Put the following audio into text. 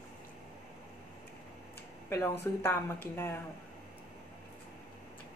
ไปลองซื้อตามมากินได้นะครับ